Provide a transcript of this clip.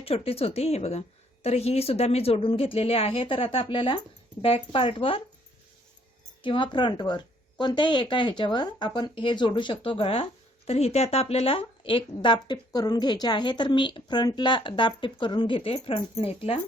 छोटीच होती, हे बघा. तर ही सुद्धा मी जोडून घेतलेली आहे. तर आता आपल्याला बॅक पार्टवर किंवा फ्रंटवर कोणत्याही एका ह्याच्यावर आपण हे जोडू शकतो गळा. तर इथे आता आपल्याला एक दाबटीप करून घ्यायचे आहे. तर मी फ्रंटला दाबटीप करून घेते, फ्रंट नेकला.